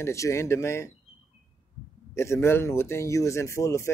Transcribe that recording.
That you're in demand? That the melanin within you is in full effect?